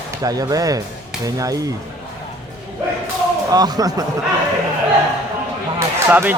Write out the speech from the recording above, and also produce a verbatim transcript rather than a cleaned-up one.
ကြာရပဲဘယ်ညာကြီးအာစာပင်။